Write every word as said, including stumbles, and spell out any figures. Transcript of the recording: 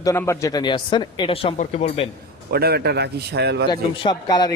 Number যেটা নিয়ে আসছেন, এটা সম্পর্কে বলবেন। ওটাও একটা রাখি সায়াল বাচ্চা। একদম সব কালার।